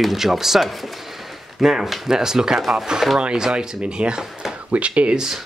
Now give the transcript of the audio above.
The job. So now let us look at our prize item in here, which is